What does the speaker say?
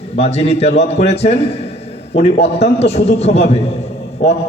বা যিনি তেলাওয়াত করেছেন উনি অত্যন্ত সুদক্ষভাবে।